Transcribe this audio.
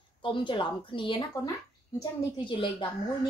កុំច្រឡំគ្នាណាកូនណា។ អញ្ចឹងនេះគឺជាលេខ11។